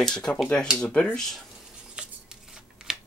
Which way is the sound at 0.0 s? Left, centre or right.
Centre.